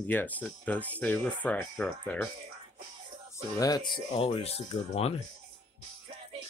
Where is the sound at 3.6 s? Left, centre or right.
Centre.